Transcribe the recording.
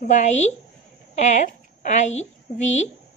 Y F I V.